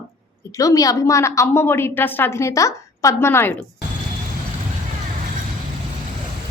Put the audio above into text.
ఇట్లు మీ అభిమాన అమ్మఒడి ట్రస్ట్ అధినేత పద్మనాయుడు.